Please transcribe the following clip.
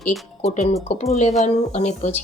એક કોટનનું કપડું લેવાનું અને પછી.